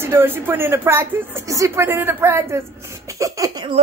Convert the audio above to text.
She doing? She putting it into practice. She put it into practice.